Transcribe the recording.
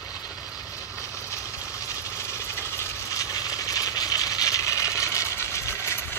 (no speech)